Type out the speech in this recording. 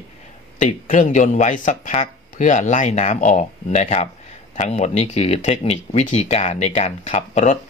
ติดเครื่องยนต์ไว้สักพักเพื่อไล่น้ำออกนะครับ ทั้งหมดนี้คือเทคนิควิธีการในการขับรถ